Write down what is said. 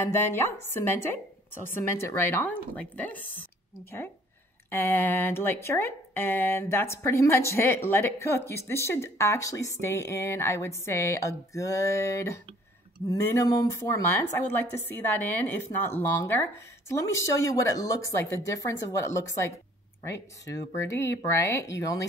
And then, yeah, cement it. So cement it right on like this, okay? And light cure it. And that's pretty much it. Let it cook. This should actually stay in, I would say, a good minimum 4 months. I would like to see that in, if not longer. So let me show you what it looks like, the difference of what it looks like, right? Super deep, right? You only